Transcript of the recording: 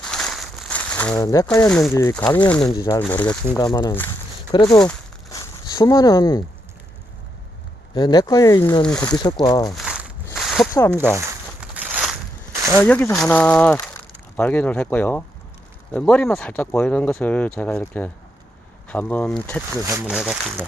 냇가였는지 강이었는지 잘 모르겠습니다만은 그래도 수많은 냇가에 있는 호피석과 흡사합니다. 여기서 하나 발견을 했고요. 머리만 살짝 보이는 것을 제가 이렇게 한번 채취를 한번 해봤습니다.